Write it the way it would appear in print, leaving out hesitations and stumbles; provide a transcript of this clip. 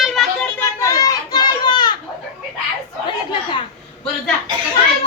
बघितलं का? बरं जा.